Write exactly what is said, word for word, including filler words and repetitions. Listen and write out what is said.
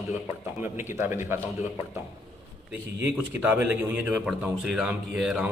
जो मैं पढ़ता हूँ। मैं अपनी किताबें दिखाता हूँ जो मैं पढ़ता हूँ। देखिए ये कुछ किताबें लगी हुई हैं जो मैं पढ़ता हूँ। श्री राम की है, राम।